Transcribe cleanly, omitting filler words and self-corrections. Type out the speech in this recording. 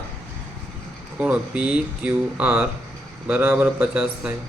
ખૂણો PQR બરાબર 50 થાય.